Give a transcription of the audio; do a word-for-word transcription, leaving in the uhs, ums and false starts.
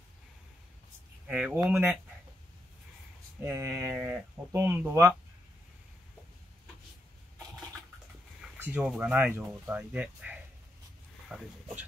えー、おおむね、えー、ほとんどは地上部がない状態で、あ、全然。